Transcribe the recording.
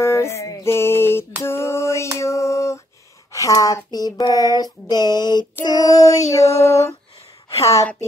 Birthday to you. Happy birthday to you. Happy